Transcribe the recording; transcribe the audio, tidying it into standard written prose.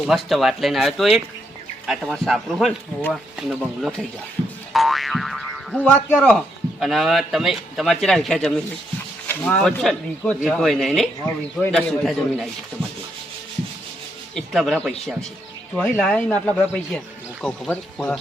મસ્ત વાત લઈને આવ્યો તો એક આ તમારે સાપરું હોય ને, એનો બંગલો થઈ જાય. હું વાત કરો? અને તમે તમારે કેટલા વીઘા જમીન છે? વીઘો જ છે ને? વીઘો જ છે. વીઘોય નહીં નહીં? હા, વીઘોય નહીં. 10 વીઘા જમીન આવી છે તમારી, એટલા બધા પૈસા આવશે. તો અહીં લાયા એમ આટલા બધા પૈસા? હું કહું ખબર?